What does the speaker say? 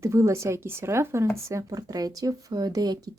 Дивилася якісь референси портретів, деякі.